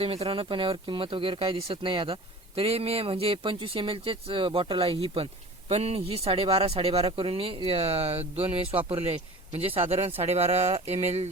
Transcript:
मित्रांनो, पण यावर किंमत वगैरे काय दिसत नाही आता. तरी मी म्हणजे 25 mlचेच बॉटल आहे ही पण. पण ही 12.5 12.5 करून मी दोन वेळेस वापरली आहे. म्हणजे साधारण 12.5 ml.